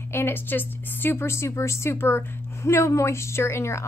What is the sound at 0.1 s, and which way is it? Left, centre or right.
A woman's voice, left.